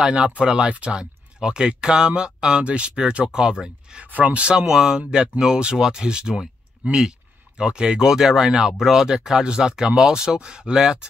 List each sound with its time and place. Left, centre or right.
0.0 s speech: right
4.1 s speech: right